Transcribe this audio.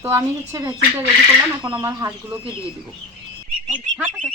তো আমি হচ্ছে ভ্যাকসিনটা রেডি করলাম, এখন আমার হাঁসগুলোকে দিয়ে দিব।